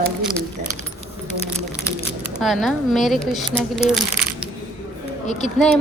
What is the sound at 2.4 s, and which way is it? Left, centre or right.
Speech, centre.